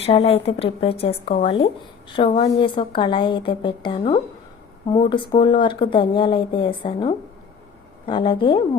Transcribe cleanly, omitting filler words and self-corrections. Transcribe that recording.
మసాలా అయితే ప్రిపేర్ చేసుకోవాలి. Stove on చేసి ఒక కళాయి అయితే పెట్టాను. 3 స్పూన్ల వరకు ధనియాలు అయితే వేసాను. అలాగే